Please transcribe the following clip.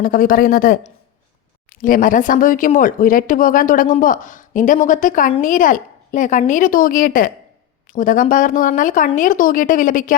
കവി പറയുന്നത്. അല്ലേ? മരണം സംഭവിക്കുമ്പോൾ, ഉയരറ്റു പോകാൻ തുടങ്ങുമ്പോൾ നിന്റെ മുഖത്ത് കണ്ണീരാൽ, അല്ലേ, കണ്ണീര് തൂകിയിട്ട്, ഉദകം പകർന്നു പറഞ്ഞാൽ കണ്ണീർ തൂകിയിട്ട് വിലപിക്കാൻ.